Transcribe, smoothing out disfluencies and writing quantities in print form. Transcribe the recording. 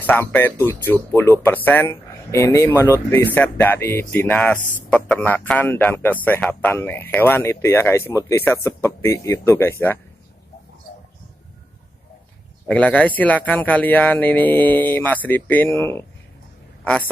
Sampai 70%. Ini menurut riset dari Dinas Peternakan dan Kesehatan Hewan itu ya guys, menurut riset seperti itu guys ya. Baiklah guys, silakan kalian, ini Mas Ripin.